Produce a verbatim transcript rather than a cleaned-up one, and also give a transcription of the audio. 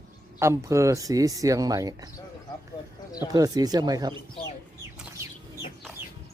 อำเภอศรีเชียงใหม่ อำเภอศรีเชียงใหม่ครับ